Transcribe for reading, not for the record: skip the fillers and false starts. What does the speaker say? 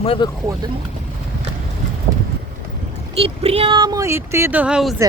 Ми виходимо. І прямо йти до Гаузе.